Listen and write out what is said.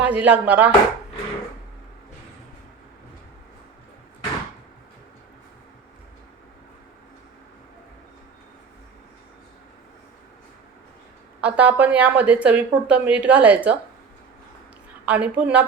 भाजी लागणार आहे. आता आपण यामध्ये चवीपुरतं मीठ घालायचं आणि पुन्हा.